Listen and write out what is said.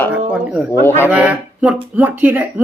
ก่อน เออ โอ้ ครับผม งวดที่แรก